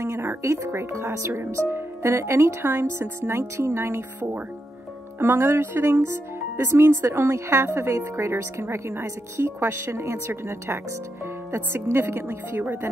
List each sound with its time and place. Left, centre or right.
0.0 s music: right
0.4 s speech: right